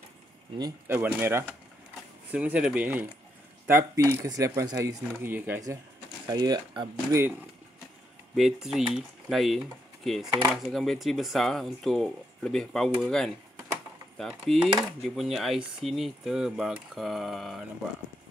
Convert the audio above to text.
Ini warna merah. Sebelum saya dah beli ni. Tapi kesilapan saya sendiri ya guys ya. Saya upgrade bateri lain. Okey, saya masukkan bateri besar untuk lebih power kan. Tapi dia punya IC ni terbakar. Nampak?